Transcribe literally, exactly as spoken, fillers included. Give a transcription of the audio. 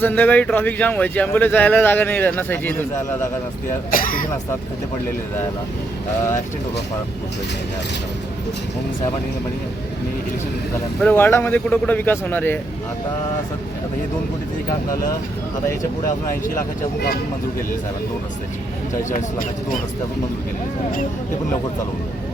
संध्याकाळी traffic jam व्हायची, ambulance जायला जागा नाही नसायची इथून. जायला जागा नसते, ॲक्सिडेंट असतात, खड्डे पडलेले जायला, ॲक्सिडेंट होतात फार खूप या रस्त्यावर. म्हणून साहेबांनी म्हणे मी इलेक्शन झाल्यानंतर. बरं, वार्डामध्ये कुठं कुठं विकास होणार आहे? आता सद आता हे दोन कोटीचं हे काम झालं. आता याच्या पुढे अजून ऐंशी लाखाचे अजून काम मंजूर केलेले साहेबांनी, दोन रस्त्याची चाळीस चाळीस लाखाचे दोन रस्ते अजून मंजूर केलेले साहेबांनी, ते पण लवकर चालू होतं.